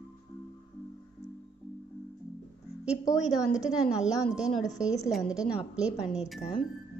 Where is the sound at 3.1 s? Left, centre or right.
Centre.